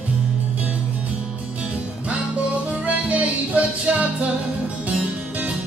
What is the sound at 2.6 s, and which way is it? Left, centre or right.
Music, right.